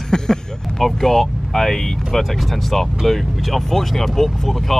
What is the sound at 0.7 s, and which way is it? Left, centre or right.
Speech, centre.